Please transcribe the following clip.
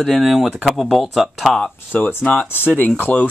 It in with a couple bolts up top so it's not sitting close.